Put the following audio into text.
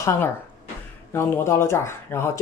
Hanger，然后挪到了这儿，然后。